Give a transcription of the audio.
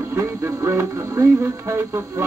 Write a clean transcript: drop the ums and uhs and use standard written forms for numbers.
She did grin to see his paper.